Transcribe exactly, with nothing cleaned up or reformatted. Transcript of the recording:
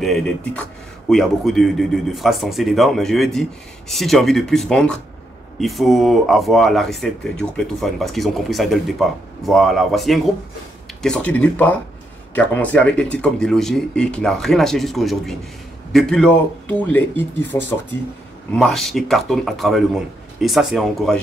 Des, des titres où il y a beaucoup de, de, de, de phrases sensées dedans. Mais je veux dire, si tu as envie de plus vendre, il faut avoir la recette du groupe Les Toofan parce qu'ils ont compris ça dès le départ. Voilà, voici un groupe qui est sorti de nulle part, qui a commencé avec des titres comme Délogé et qui n'a rien lâché jusqu'à aujourd'hui. Depuis lors, tous les hits qui font sortir marchent et cartonnent à travers le monde. Et ça, c'est à encourager.